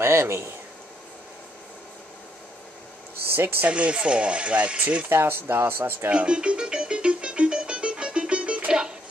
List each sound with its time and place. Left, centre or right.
0.0 s speech: right
3.6 s speech: right
5.1 s speech: right
6.1 s music: right